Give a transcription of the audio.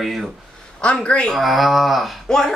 Are you? I'm great. What